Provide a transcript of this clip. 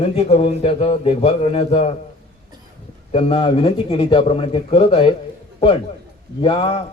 विनंती करून त्याचा देखभाल करण्याचा त्यांना विनंती केली, त्याप्रमाणे ते करत आहेत. पण या.